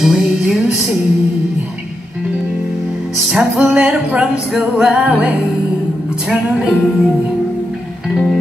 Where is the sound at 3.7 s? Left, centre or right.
Right.